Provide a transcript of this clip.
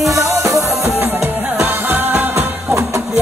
น้องคงจะมีเสน่หา ผมเขี